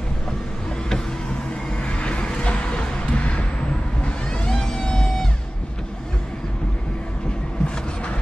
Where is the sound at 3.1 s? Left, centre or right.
Left.